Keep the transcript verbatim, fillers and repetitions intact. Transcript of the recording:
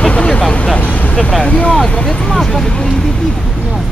Capitan, da, все правильно. Dumneavoastră, aveți mască care vă identifică dumneavoastră.